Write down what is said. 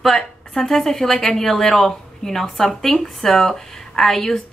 But sometimes I feel like I need a little, you know, something. So I use